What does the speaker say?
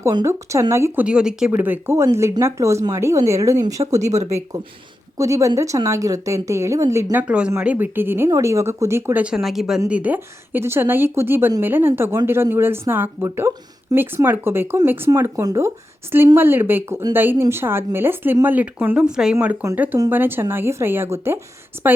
ಕೊಂಡು ಚೆನ್ನಾಗಿ ಕುದಿಯೋದಕ್ಕೆ ಬಿಡಬೇಕು. ಒಂದು ಲಿಡ್ನ ಕ್ಲೋಸ್ ಮಾಡಿ ಒಂದು 2 ನಿಮಿಷ ಕುದಿ ಬರಬೇಕು. ಕುದಿ ಬಂದರೆ ಚೆನ್ನಾಗಿರುತ್ತೆ ಅಂತ ಹೇಳಿ ಒಂದು ಲಿಡ್ನ ಕ್ಲೋಸ್ ಮಾಡಿ ಬಿಟ್ಟಿದ್ದೀನಿ. ನೋಡಿ, ಇವಾಗ ಕುದಿ ಕೂಡ ಚೆನ್ನಾಗಿ ಬಂದಿದೆ. ಇದು ಚೆನ್ನಾಗಿ ಕುದಿ ಬಂದಮೇಲೆ ನಾನು ತೊಗೊಂಡಿರೋ ನೂಡಲ್ಸ್ನ ಹಾಕ್ಬಿಟ್ಟು ಮಿಕ್ಸ್ ಮಾಡ್ಕೋಬೇಕು. ಮಿಕ್ಸ್ ಮಾಡಿಕೊಂಡು ಸ್ಲಿಮ್ಮಲ್ಲಿಡಬೇಕು. ಒಂದು 5 ನಿಮಿಷ ಆದಮೇಲೆ ಸ್ಲಿಮ್ಮಲ್ಲಿ ಇಟ್ಕೊಂಡು ಫ್ರೈ ಮಾಡಿಕೊಂಡ್ರೆ ತುಂಬಾ ಚೆನ್ನಾಗಿ ಫ್ರೈ ಆಗುತ್ತೆ.